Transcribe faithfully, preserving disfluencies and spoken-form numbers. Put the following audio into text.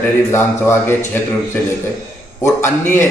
विधानसभा के क्षेत्र से लेकर और अन्य।